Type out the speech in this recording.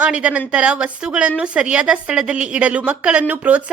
ಮಾಡಿದ ನಂತರ ವಸ್ತುಗಳನ್ನು ಸರಿಯಾದ ಸ್ಥಳದಲ್ಲಿ ಇಡಲು ಮಕ್ಕಳನ್ನು ಪ್ರೋತ್ಸಾಹಿಸಿ.